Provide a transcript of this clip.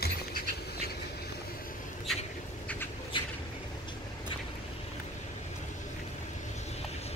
(no speech)